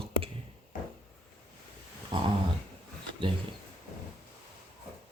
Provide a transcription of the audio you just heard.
개. 아, 4개.